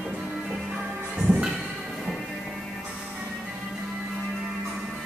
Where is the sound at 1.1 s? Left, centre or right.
Centre.